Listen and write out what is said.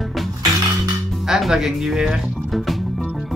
En daar ging die weer.